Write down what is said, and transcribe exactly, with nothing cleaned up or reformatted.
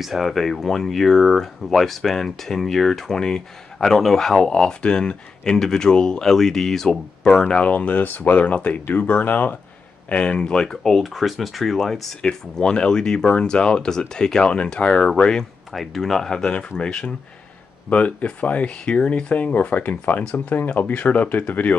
Have a one year lifespan, ten year, twenty. I don't know how often individual L E Ds will burn out on this, whether or not they do burn out. And like old Christmas tree lights, if one L E D burns out, does it take out an entire array? I do not have that information. But if I hear anything or if I can find something, I'll be sure to update the video.